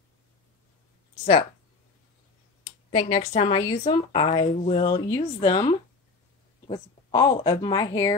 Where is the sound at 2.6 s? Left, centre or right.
Left.